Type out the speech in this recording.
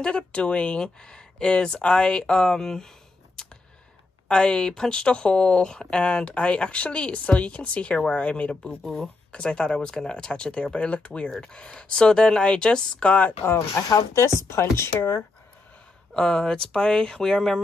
Ended up doing is I punched a hole, and I actually, so you can see here where I made a boo-boo because I thought I was going to attach it there, but it looked weird. So then I just got, I have this punch here. It's by We Are